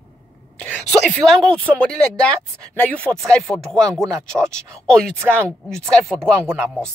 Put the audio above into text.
So if yu wan go wit sɔmbɔdi lɛk dat, na yu fɔ tray fɔ drɔ am go na chɔch, ɔ yu tray fɔ drɔ am go na mɔsk.